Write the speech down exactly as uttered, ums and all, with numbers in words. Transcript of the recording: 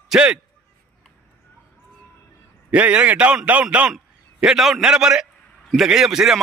சரி, ஏ இறங்க, down down down, ஏ down, நேரா பாரு. இந்த கையை சரியா.